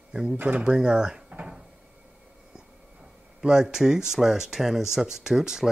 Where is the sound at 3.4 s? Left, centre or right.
Centre.